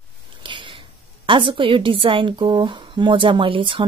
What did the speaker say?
आजको यो डिजाइनको मोजा मैले 6।